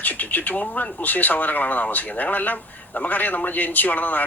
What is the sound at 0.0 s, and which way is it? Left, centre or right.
Speech, left.